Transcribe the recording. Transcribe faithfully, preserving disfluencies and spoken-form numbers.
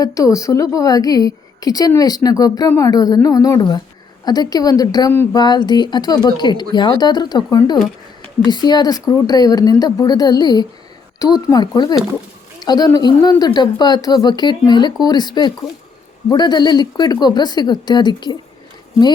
ಇವತ್ತು ಸುಲಭವಾಗಿ ಕಿಚನ್ ವೇಸ್ಟ್ನ ಗೊಬ್ಬರ ಮಾಡೋದನ್ನು ನೋಡುವ. ಅದಕ್ಕೆ ಒಂದು ಡ್ರಮ್, ಬಾಲ್ದಿ ಅಥವಾ ಬಕೆಟ್ ಯಾವುದಾದ್ರೂ ತಗೊಂಡು ಬಿಸಿಯಾದ ಸ್ಕ್ರೂ ಡ್ರೈವರ್ನಿಂದ ಬುಡದಲ್ಲಿ ತೂತು ಮಾಡಿಕೊಳ್ಬೇಕು. ಅದನ್ನು ಇನ್ನೊಂದು ಡಬ್ಬ ಅಥವಾ ಬಕೆಟ್ ಮೇಲೆ ಕೂರಿಸಬೇಕು. ಬುಡದಲ್ಲಿ ಲಿಕ್ವಿಡ್ ಗೊಬ್ಬರ ಸಿಗುತ್ತೆ ಅದಕ್ಕೆ.